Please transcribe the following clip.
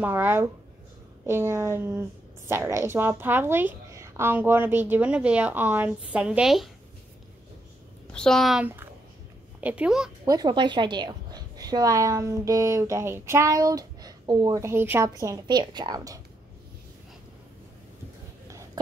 Tomorrow and Saturday. So I'll probably I'm going to be doing a video on Sunday. So if you want, which roleplay should I do? Should I do the Hate Child or the Hate Child became the favorite child?